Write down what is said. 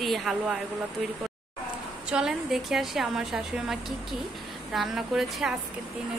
হালুয়া এগুলো তৈরি করে। চলেন দেখে আসি আমার শাশুড়ি মা কি কি রান্না করেছে আজকের দিনের।